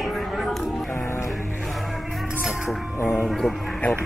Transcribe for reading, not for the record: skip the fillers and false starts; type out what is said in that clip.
Satu grup.